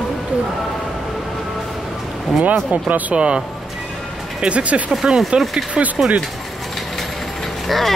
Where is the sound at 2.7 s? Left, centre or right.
Right.